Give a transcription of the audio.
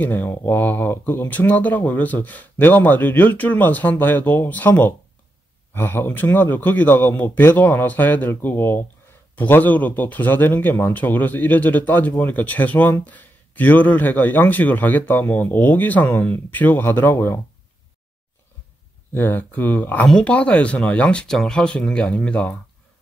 이네요. 와, 그 엄청나더라고요. 그래서 내가 말이야 10줄만 산다 해도 3억. 아, 엄청나죠. 거기다가 뭐 배도 하나 사야 될 거고 부가적으로 또 투자되는 게 많죠. 그래서 이래저래 따지보니까 최소한 귀어를 해가 양식을 하겠다 하면 5억 이상은 필요가 하더라고요. 예, 그 아무 바다에서나 양식장을 할 수 있는 게 아닙니다.